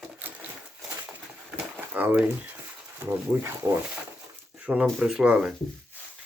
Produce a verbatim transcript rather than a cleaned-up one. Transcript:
Але, мабуть, о, що нам прислали?